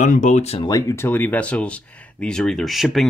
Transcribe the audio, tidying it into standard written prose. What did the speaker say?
Gunboats and light utility vessels. These are either shipping